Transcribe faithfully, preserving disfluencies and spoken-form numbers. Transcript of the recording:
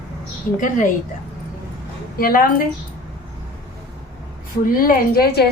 ఇంకా రైతా. ఎలా ఉంది? Full enjoy.